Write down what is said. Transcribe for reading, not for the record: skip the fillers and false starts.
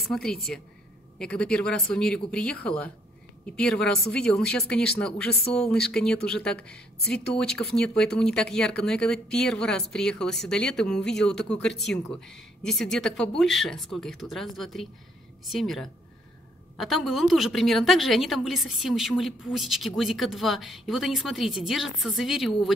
Смотрите, я когда первый раз в Америку приехала и первый раз увидела, ну сейчас, конечно, уже солнышка нет, уже так цветочков нет, поэтому не так ярко, но я когда первый раз приехала сюда летом и увидела вот такую картинку. Здесь вот деток побольше, сколько их тут? Раз, два, три, семеро. А там был он тоже примерно так же, и они там были совсем еще малипусечки, годика два. И вот они, смотрите, держатся за веревочку.